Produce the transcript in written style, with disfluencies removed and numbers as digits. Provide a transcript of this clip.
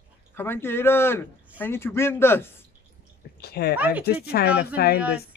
Come on, Jaden. I need to win this. Okay, I'm just trying to find this.